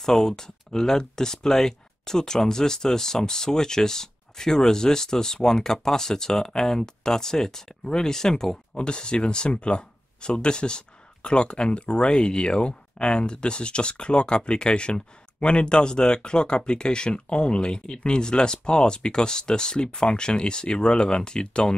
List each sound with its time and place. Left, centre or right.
0.0 s speech: centre